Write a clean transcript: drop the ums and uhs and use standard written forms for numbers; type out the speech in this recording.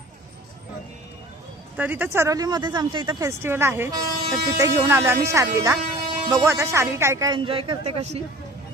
तर इथं चऱ्होलीमध्येच आमच्या इथं फेस्टिवल आहे, तर तिथे घेऊन आलो आम्ही शार्वीला. बघू आता शार्वी काय काय एन्जॉय करते कशी.